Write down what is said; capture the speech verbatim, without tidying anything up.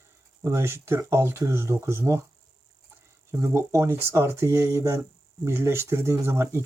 Bu da eşittir altı yüz dokuz mu? Şimdi bu on x artı y'yi ben birleştirdiğim zaman